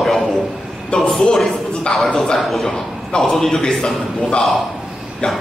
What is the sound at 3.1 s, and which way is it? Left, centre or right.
Speech, left.